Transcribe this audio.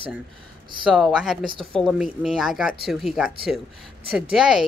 So I had Mr. Fuller meet me. I got two. He got two. Today,